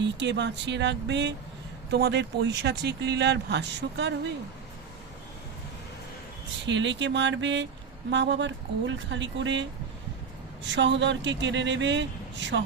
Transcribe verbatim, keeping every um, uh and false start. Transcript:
স্ত্রীকে বাঁচিয়ে রাখবে তোমাদের পৈশাচিক লীলার ভাষ্যকার হয়ে, ছেলেকে মারবে মা বাবার কোল খালি করে, সহোদরকে কেড়ে নেবে।